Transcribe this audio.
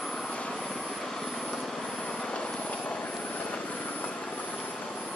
(no speech)